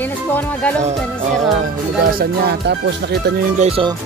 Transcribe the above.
Linis po ako ng mga galon. Ano, sir, oh. Hugasan niya. Tapos nakita niyo yun guys, oh.